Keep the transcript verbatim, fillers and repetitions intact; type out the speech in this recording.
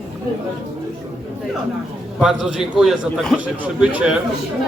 Bardzo dziękuję za takie przybycie.